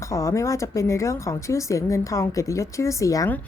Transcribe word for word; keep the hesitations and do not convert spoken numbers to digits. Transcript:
ขอไม่ว่าจะเป็นในเรื่องของชื่อเสียงเงินทองเกียรติยศชื่อเสียง